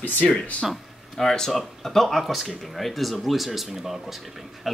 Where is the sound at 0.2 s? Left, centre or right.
Left.